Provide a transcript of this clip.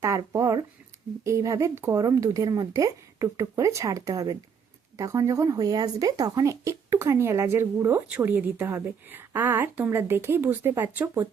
তারপর এইভাবে গরম দুধের মধ্যে টুপটুপ করে ছাড়তে হবে। তখন যখন হয়ে আসবে তখন একটুখানি এলাচের গুঁড়ো ছড়িয়ে দিতে হবে। আর তোমরা দেখেই বুঝতে পারছো।